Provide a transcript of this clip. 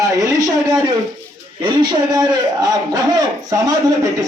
Elisha గారి ఆ గుహ సమాధిలో పెట్టేశారు.